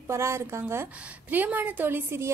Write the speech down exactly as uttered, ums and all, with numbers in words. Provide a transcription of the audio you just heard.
சூப்பராக இருக்காங்க. பிரியமான தோழி சீரியல்.